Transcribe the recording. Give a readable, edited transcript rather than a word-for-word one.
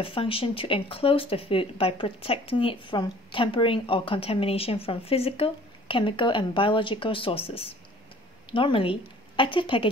The function to enclose the food by protecting it from tampering or contamination from physical, chemical, and biological sources. Normally, active packaging.